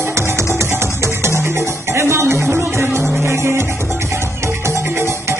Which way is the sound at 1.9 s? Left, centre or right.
Right.